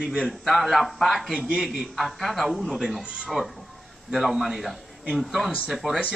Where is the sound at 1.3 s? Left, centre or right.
Right.